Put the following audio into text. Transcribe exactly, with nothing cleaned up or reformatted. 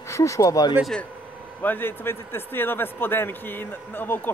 Szuszła walił. No wiecie, bardziej, co więcej testuję nowe spodenki, n- nową.